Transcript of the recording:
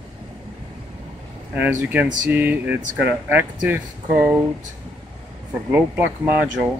And as you can see, it's got an active code for Glowplug module.